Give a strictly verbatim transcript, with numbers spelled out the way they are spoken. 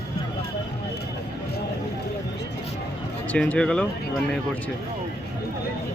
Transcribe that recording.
Change হয়ে গেল, এবার নেমে পড়ছে।